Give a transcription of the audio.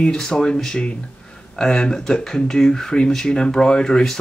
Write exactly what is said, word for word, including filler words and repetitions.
Need a sewing machine um, that can do free machine embroidery. So.